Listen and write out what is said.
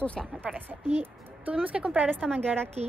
Sucia, me parece. Y tuvimos que comprar esta manguera aquí.